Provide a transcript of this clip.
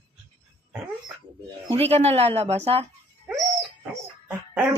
Hindi ka nalalabas, ha?